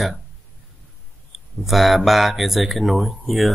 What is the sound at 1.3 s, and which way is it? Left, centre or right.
Speech, centre.